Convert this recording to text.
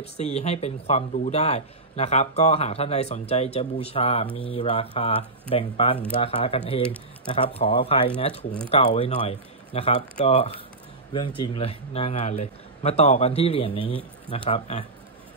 FC ให้เป็นความรู้ได้นะครับ ก็หากท่านใดสนใจจะบูชามีราคาแบ่งปันราคากันเองนะครับ ขออภัยนะถุงเก่าไว้หน่อยนะครับ ก็ เรื่องจริงเลยหน้างานเลย มาต่อกันที่เหรียญนี้นะครับอ่ะ